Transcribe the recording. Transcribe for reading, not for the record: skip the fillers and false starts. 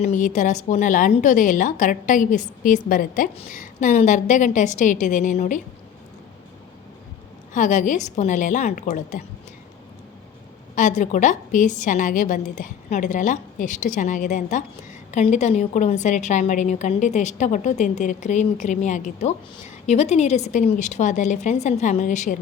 ನಿಮಗೆ ಈ ಥರ ಸ್ಪೂನಲ್ಲಿ ಅಂಟೋದೇ ಇಲ್ಲ, ಕರೆಕ್ಟಾಗಿ ಪೀಸ್ ಪೀಸ್ ಬರುತ್ತೆ. ನಾನೊಂದು ಅರ್ಧ ಗಂಟೆ ಅಷ್ಟೇ ಇಟ್ಟಿದ್ದೀನಿ ನೋಡಿ, ಹಾಗಾಗಿ ಸ್ಪೂನಲ್ಲೆಲ್ಲ ಅಂಟ್ಕೊಳ್ಳುತ್ತೆ. ಆದರೂ ಕೂಡ ಪೀಸ್ ಚೆನ್ನಾಗೇ ಬಂದಿದೆ. ನೋಡಿದ್ರಲ್ಲ ಎಷ್ಟು ಚೆನ್ನಾಗಿದೆ ಅಂತ. ಖಂಡಿತ ನೀವು ಕೂಡ ಒಂದ್ಸರಿ ಟ್ರೈ ಮಾಡಿ, ನೀವು ಖಂಡಿತ ಇಷ್ಟಪಟ್ಟು ತಿಂತೀರಿ. ಕ್ರೀಮಿ ಕ್ರೀಮಿ ಆಗಿತ್ತು. ಇವತ್ತಿನ ಈ ರೆಸಿಪಿ ನಿಮ್ಗೆ ಇಷ್ಟವಾದಲ್ಲಿ ಫ್ರೆಂಡ್ಸ್ ಆ್ಯಂಡ್ ಫ್ಯಾಮಿಲಿಗೆ ಶೇರ್.